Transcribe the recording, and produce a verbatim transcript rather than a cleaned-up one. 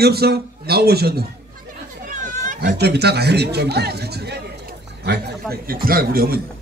없어? 나오셨나? 아, 좀 이따가 형님, 좀 이따가. 아, 기다려 우리 어머니.